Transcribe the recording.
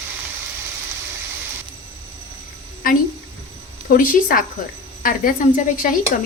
आणि थोडीशी साखर, अर्ध्या चमच्यापेक्षाही कमी.